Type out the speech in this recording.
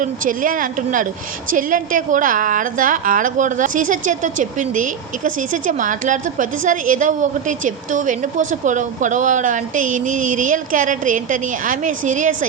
చెల్లి అని అంటున్నాడు. చెల్లి అంటే కూడా ఆడదా ఆడకూడదా శ్రీసత్యతో చెప్పింది. ఇక శ్రీసత్య మాట్లాడుతూ ప్రతిసారి ఏదో ఒకటి చెప్తూ వెన్నుపూస పొడవడం అంటే నీ రియల్ క్యారెక్టర్ ఏంటని ఆమె సీరియస్.